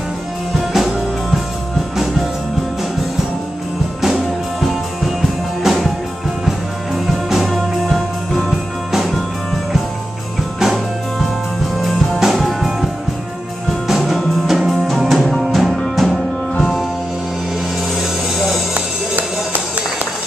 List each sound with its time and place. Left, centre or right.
0.7 s music: centre
4.0 s music: centre
7.2 s music: centre
8.5 s music: centre
10.6 s music: centre
15.8 s music: centre